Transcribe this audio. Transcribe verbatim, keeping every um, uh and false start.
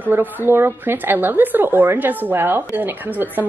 Little floral print. I love this little orange as well. And then it comes with some